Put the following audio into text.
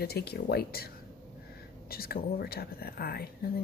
To take your white, just go over top of that eye, and then